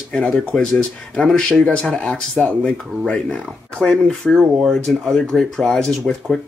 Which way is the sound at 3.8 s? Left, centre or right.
Centre.